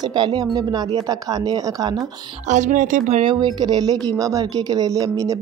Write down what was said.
से पहले हमने बना लिया था खाना। आज बनाए थे भरे हुए करेले, कीमा भर के करेले अम्मी ने।